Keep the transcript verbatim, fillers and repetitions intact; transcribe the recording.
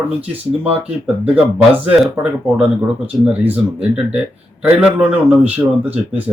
నుంచి సినిమాకి పెద్దగా బజ్ ఏర్పడకపోవడానికి కూడా ఒక చిన్న రీజన్ ఉంది. ఏంటంటే ట్రైలర్లోనే ఉన్న విషయం అంతా చెప్పేశారు.